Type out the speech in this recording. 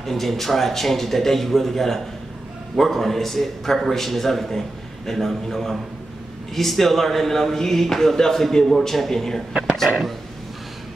And then try to change it that day. You really gotta work on it. Preparation is everything. And you know, he's still learning, and he'll definitely be a world champion here. So.